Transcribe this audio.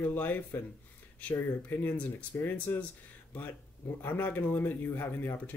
Your life and share your opinions and experiences, but I'm not going to limit you having the opportunity.